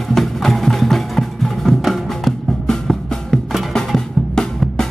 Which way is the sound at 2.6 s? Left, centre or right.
Centre.